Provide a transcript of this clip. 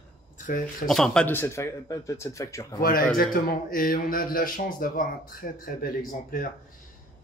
Très, très Enfin, pas de cette facture quand même. Voilà, exactement. Et on a de la chance d'avoir un très très bel exemplaire.